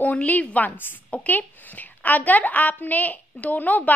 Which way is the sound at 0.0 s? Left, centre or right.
Left.